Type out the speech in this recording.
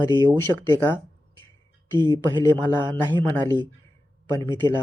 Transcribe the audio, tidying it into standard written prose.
येऊ शकते का? ती पहिले मला नाही म्हणाली, पण मी तिला.